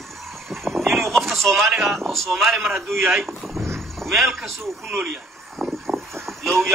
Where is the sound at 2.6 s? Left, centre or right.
Right.